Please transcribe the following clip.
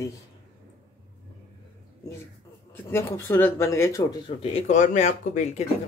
कितने खूबसूरत बन गए छोटे छोटे। एक और मैं आपको बेल के दिखाऊं।